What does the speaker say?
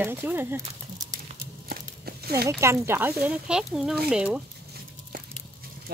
Lá chuối này ha. Cái này phải canh trở cho để nó khét nó không đều á.